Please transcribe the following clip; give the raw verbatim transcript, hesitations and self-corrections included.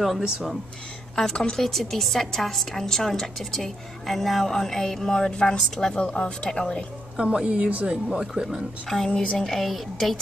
On this one? I've completed the set task and challenge activity and now on a more advanced level of technology. And what are you using? What equipment? I'm using a data.